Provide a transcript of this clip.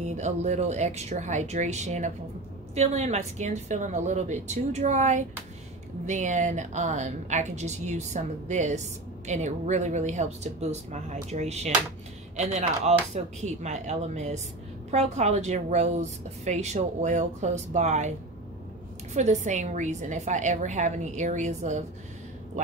A little extra hydration. If I'm feeling my skin's feeling a little bit too dry, then I can just use some of this, and it really, really helps to boost my hydration. And then I also keep my Elemis Pro Collagen Rose Facial Oil close by for the same reason. If I ever have any areas of